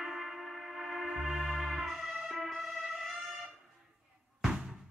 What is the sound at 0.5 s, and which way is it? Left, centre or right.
Music, centre.